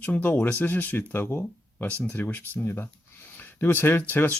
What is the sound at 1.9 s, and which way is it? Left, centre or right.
Speech, left.